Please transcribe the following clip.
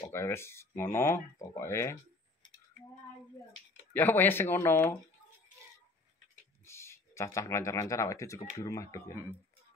Pokoke wis ngono, pokoke. Ya wis ngono. Cacah lancar-lancar, awake dhewe cukup di rumah, Dok, ya.